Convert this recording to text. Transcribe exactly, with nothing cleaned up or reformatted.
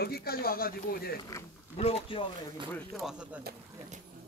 여기까지 와가지고 이제 물러먹지 여기 물 들어왔었다는 얘기지.